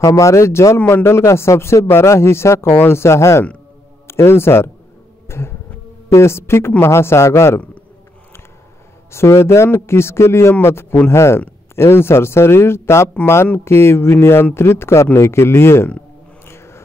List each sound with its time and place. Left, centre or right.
0.0 s speech: left
0.7 s speech: left
1.0 s speech: left
5.3 s insect: left
6.0 s speech: left
9.1 s speech: left
16.4 s a sound: left